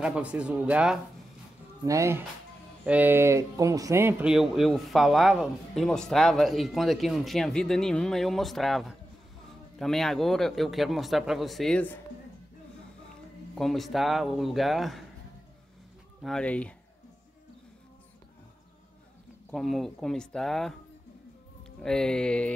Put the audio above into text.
Para vocês o lugar, né? Como sempre eu falava e mostrava, e quando aqui não tinha vida nenhuma eu mostrava. Também agora eu quero mostrar para vocês como está o lugar. Olha aí como está.